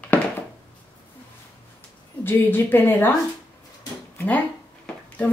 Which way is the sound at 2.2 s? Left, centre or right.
Left.